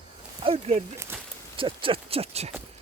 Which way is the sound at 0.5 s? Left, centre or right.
Right.